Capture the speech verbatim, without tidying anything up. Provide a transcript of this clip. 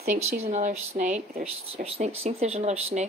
Think she's another snake. There's, there's think, think there's another snake.